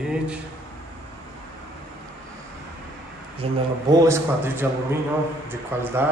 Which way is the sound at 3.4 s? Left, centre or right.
Right.